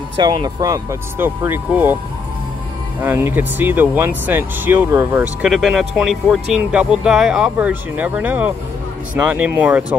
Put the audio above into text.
Tell on the front, but still pretty cool. And you can see the 1 cent shield reverse. Could have been a 2014 double die obverse, you never know. It's not anymore, it's a